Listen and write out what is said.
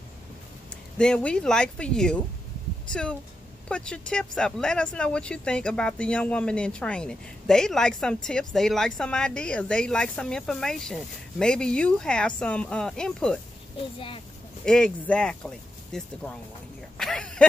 Then we'd like for you to put your tips up. Let us know what you think about the young woman in training. They like some tips. They like some ideas. They like some information. Maybe you have some input. Exactly. Exactly. This the grown one here.